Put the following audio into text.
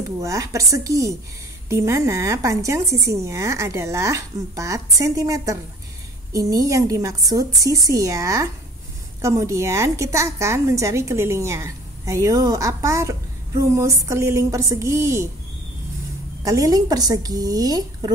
Sebuah persegi, di mana panjang sisinya adalah 4 cm. Ini yang dimaksud sisi ya. Kemudian kita akan mencari kelilingnya. Ayo, apa rumus keliling persegi? Keliling persegi.